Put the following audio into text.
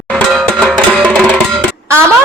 আমার।